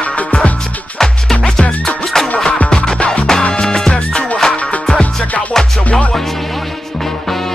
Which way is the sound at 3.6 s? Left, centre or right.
Left.